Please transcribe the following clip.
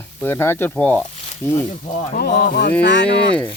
เปิดหาจนพอนี่ จนพอ ของออกออกซาเนาะ นี่